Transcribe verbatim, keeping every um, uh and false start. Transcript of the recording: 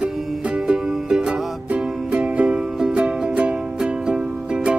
Api.